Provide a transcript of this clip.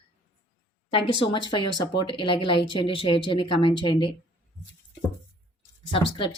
Thank you so much for your support. ఇలాగే like చేయండి, share చేయండి, కమెంట్ చేయండి, సబ్స్క్రైబ్.